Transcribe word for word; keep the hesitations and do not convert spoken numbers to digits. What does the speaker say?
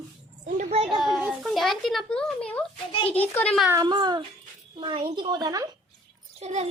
ఇంటికి పోయేటప్పుడు తీసుకుంటా. సెవెంటీన్ అప్పుడు మేము ఇది తీసుకొని మా అమ్మ మా ఇంటికి పోతాం. చూడండి.